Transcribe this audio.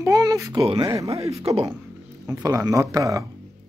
Bom não ficou, né? Mas ficou bom. Vamos falar, nota.